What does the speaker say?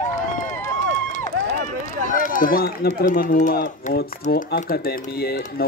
2:0 vodstvo Akademije.